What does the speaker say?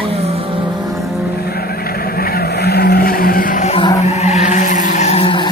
(no speech)